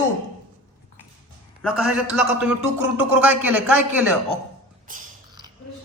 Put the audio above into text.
लका ह्याच्यात लका तुम्ही टुकरू टुकरू काय केलंय, काय केलं?